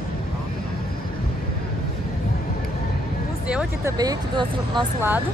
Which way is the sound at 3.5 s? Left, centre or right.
Centre.